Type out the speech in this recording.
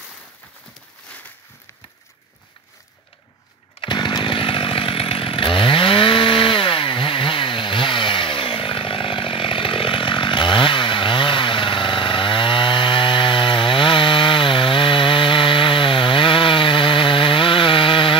(no speech)